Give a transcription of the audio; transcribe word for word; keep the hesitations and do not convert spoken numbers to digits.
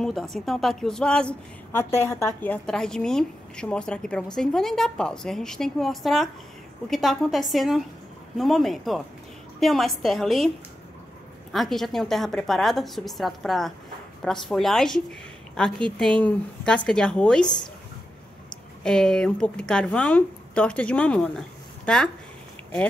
Mudança. Então tá aqui os vasos, a terra tá aqui atrás de mim. Deixa eu mostrar aqui pra vocês, não vou nem dar pausa, a gente tem que mostrar o que tá acontecendo no momento, ó. Tem mais terra ali. Aqui já tem terra preparada, substrato pra, pras folhagens. Aqui tem casca de arroz, é, um pouco de carvão, tosta de mamona, tá?